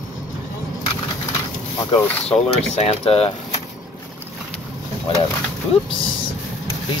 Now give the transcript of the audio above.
I'll go Solar Santa, whatever. Oops. Please.